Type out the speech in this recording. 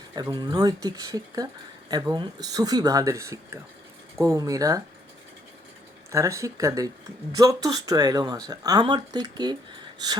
এবং নৈতিক শিক্ষা এবং সুফিবাদের শিক্ষা। কওমিরা তারা শিক্ষা দেয়, যথেষ্ট এলম আছে আমার থেকে।